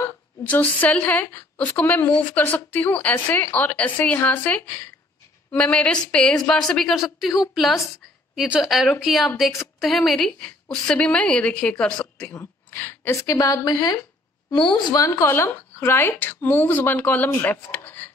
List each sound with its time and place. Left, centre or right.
0.4 s a woman's voice: left
12.7 s a sound: left
13.1 s speech: left
13.7 s speech: left
14.5 s a woman's voice: left
15.0 s speech: left